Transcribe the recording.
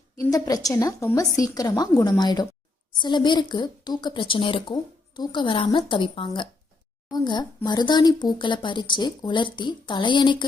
இந்த பிரச்சனை ரொம்ப சீக்கிரமாக குணமாயிடும். சில பேருக்கு தூக்க பிரச்சனை இருக்கும், தூக்கம் வராமல் தவிப்பாங்க. அவங்க மருதாணி பூக்களை பறித்து உலர்த்தி தலையணைக்கு